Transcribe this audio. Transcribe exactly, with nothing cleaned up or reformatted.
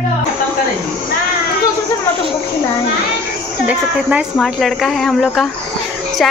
देख सकते हैं इतना स्मार्ट लड़का है हम लोग का। चाय।